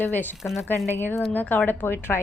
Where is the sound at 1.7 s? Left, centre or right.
Left.